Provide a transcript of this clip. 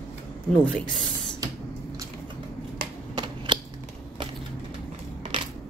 Nuvens.